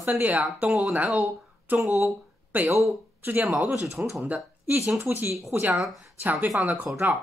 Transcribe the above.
分裂啊，东欧、南欧、中欧、北欧之间矛盾是重重的。疫情初期互相抢对方的口罩。